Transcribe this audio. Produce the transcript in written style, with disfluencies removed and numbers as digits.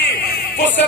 पुस्तक।